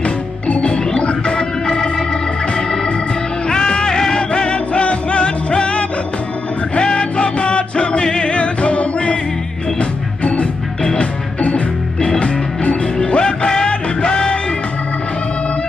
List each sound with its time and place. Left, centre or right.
0.6 s music: left
0.9 s organ: left
3.4 s music: left
9.8 s organ: left
11.0 s music: left